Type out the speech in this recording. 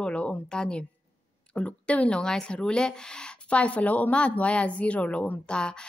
Lo awm ta ni. Uluk deuhin lo ngaithla ru le. 5 a lo awm a, a hnuaiah 0 lo awm ta.